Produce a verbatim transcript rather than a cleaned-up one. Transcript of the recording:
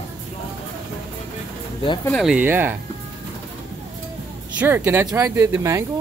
Definitely, yeah. Sure, can I try the, the mango?